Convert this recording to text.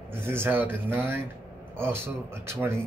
This is how the 9, also a 20.